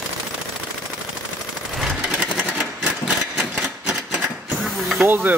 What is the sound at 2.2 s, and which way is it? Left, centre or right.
Sewing machine, centre.